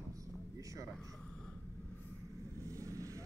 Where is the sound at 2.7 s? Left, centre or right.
Right.